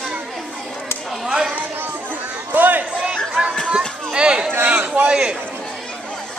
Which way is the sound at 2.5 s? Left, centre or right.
Right.